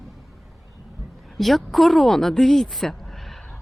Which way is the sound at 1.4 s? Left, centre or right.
Centre.